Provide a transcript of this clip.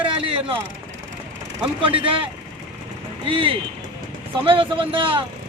ರ್ಯಾಲಿಯನ್ನು ಹಮ್ಮಿಕೊಂಡಿದೆ. ಈ ಸಮಾವೇಶವನ್ನು.